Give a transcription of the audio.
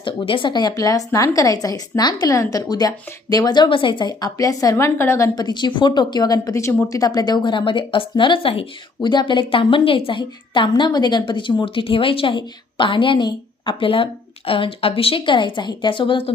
तर उद्या सकाळी आपल्याला स्नान करायचं आहे. स्नान केल्यानंतर उद्या देवाजवळ बसायचं आहे. आपल्या सर्वांकडं गणपतीची फोटो किंवा गणपतीची मूर्ती तर आपल्या देवघरामध्ये असणारच आहे. उद्या आपल्याला एक तांबण घ्यायचं आहे. तांबणामध्ये गणपतीची मूर्ती ठेवायची आहे. पाण्याने आपल्याला अभिषेक करायचा आहे. त्यासोबतच.